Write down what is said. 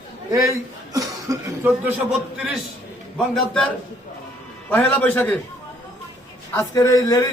এই 1432 বঙ্গাব্দের পহেলা বৈশাখে আজকের এই।